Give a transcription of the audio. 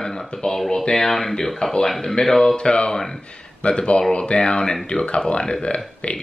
And let the ball roll down and do a couple under the middle toe and let the ball roll down and do a couple under the baby.